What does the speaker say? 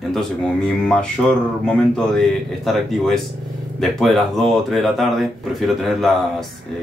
Entonces, como mi mayor momento de estar activo es después de las 2 o 3 de la tarde, prefiero tener las